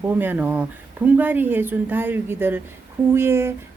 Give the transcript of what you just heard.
보면은 분갈이 해준 다육이들 후에.